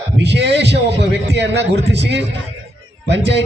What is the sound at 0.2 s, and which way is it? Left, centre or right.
A man's voice, right.